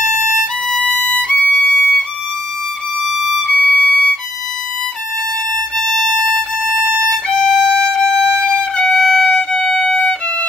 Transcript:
(no speech)